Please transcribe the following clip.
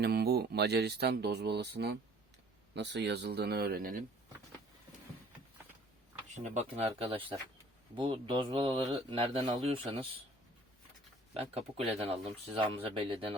Bu Macaristan dozbalasının nasıl yazıldığını öğrenelim. Şimdi bakın arkadaşlar. Bu dozbalaları nereden alıyorsanız, ben Kapıkule'den aldım. Siz Hamza Beyli'den.